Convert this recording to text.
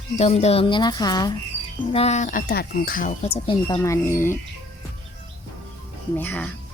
เดิมๆเนี่ยนะคะ รากอากาศของเขาก็จะเป็นประมาณนี้ เห็นไหมคะ?